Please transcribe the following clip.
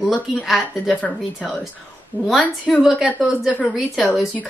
Looking at the different retailers. Once you look at those different retailers, you